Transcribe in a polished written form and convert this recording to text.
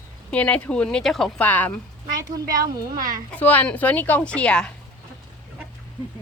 เมียนายทุนนี่เจ้าของฟาร์ม นายทุนไปเอาหมูมา ส่วนนี่กองเชียร์